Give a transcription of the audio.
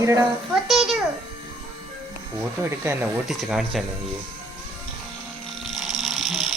Photo എടുക്കാൻ എന്നെ ഓട്ടിച്ച് കാണിച്ചാണ് ഈ.